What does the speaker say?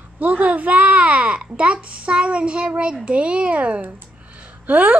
Look at that. That's Siren Head right there. Huh?